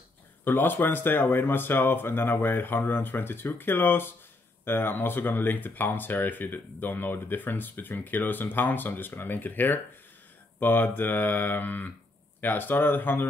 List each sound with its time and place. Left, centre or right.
0.5 s speech: left